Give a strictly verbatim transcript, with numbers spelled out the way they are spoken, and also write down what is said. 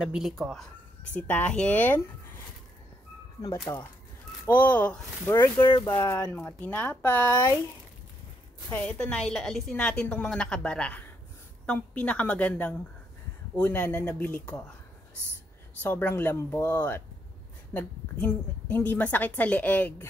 Nabili ko. Bisitahin. Ano ba to? Oh, burger bun, mga tinapay. Kaya ito na, alisin natin tong mga nakabara. Itong pinakamagandang una na nabili ko. Sobrang lambot. Nag, hindi masakit sa leeg.